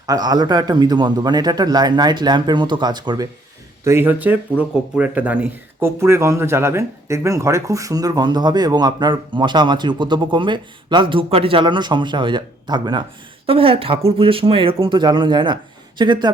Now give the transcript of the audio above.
আর আলোটা একটা মৃদুমন্দ, মানে এটা একটা নাইট ল্যাম্পের মতো কাজ করবে। তো এই হচ্ছে পুরো কর্পূর একটা দানি। কর্পূরের গন্ধ জ্বালাবেন, দেখবেন ঘরে খুব সুন্দর গন্ধ হবে এবং আপনার মশা মাছির উপদ্রব কমবে, প্লাস ধূপকাঠি জ্বালানোর সমস্যা হয়ে থাকবে না। তবে হ্যাঁ, ঠাকুর পুজোর সময় এরকম তো জ্বালানো যায় না, সেক্ষেত্রে।